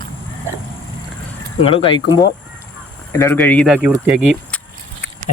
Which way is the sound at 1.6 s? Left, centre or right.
Centre.